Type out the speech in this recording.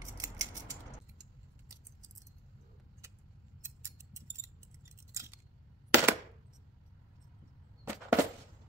(no speech)